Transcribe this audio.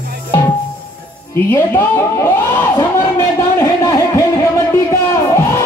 कि ये तो समर मैदान है ना है खेल कबड्डी का।